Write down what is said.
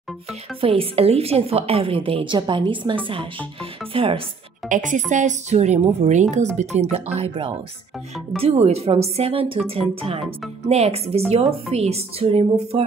Face lifting for everyday Japanese massage. First, exercise to remove wrinkles between the eyebrows. Do it from 7 to 10 times. Next, with your fist to remove